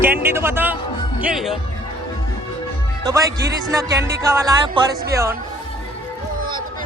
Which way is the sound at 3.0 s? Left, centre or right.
Centre.